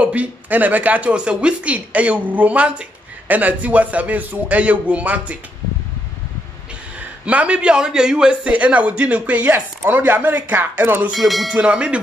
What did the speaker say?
Obi ɛna ɛbɛka akyerɛw sɛ Wizkid ɛyɛ romantic, ɛna Tiwa Savage nso ɛyɛ romantic. Maame bi a ɔno deɛ USA ɛna wɔdi ne nkwe, yes, ɔno deɛ America ɛna ɔno nso ebutu na maame de.